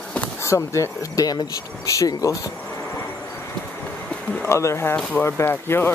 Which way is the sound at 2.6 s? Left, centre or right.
Left.